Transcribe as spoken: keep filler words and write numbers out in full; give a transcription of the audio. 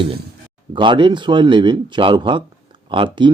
নেবেন। Garden soil নেবেন চার ভাগ আর তিন।